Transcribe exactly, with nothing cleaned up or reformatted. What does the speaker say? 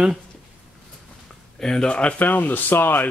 And uh, I found the size.